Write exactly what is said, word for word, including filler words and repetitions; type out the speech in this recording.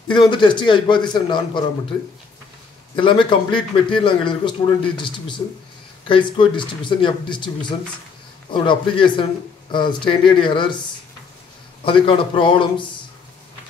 இது வந்து testing hypothesis and non parametric எல்லாமே கம்ப்ளீட் மெட்டீரியல் நாங்கள் எழுதியிருக்கோம். Student t distribution, chi square distribution, F distributions, அதோட application, standard errors, அதுக்கான ப்ராப்ளம்ஸ்.